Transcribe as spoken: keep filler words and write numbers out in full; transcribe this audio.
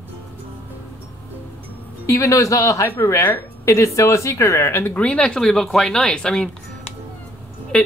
Even though it's not a hyper rare, it is still a secret rare, and the green actually looked quite nice. I mean, it.